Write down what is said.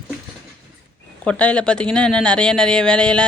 கொட்டாயில் பார்த்தீங்கன்னா இன்னும் நிறைய நிறைய வேலையெல்லாம்.